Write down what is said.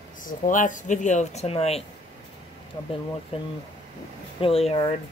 This is the last video of tonight. I've been working really hard.